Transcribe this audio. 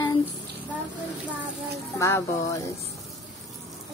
Bubble, bubble, Bubbles.